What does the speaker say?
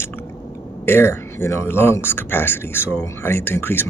air, you know, lungs capacity. So I need to increase